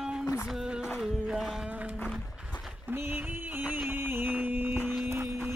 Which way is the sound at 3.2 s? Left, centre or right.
Right.